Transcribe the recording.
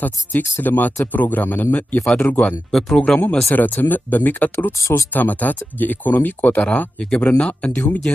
ስታቲስቲክስ ልማት ፕሮግራምንም ይፋ አድርጓል። በፕሮግራሙ መሰረትም በሚቀጥሉት 3 ዓመታት የኢኮኖሚ ቆጠራ፣ የግብርና እንዲሁም።